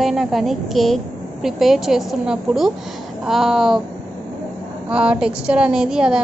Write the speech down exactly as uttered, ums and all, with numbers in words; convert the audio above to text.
అయినా కానీ cake prepare చేస్తున్నప్పుడు ఆ టెక్స్చర్ అనేది అది.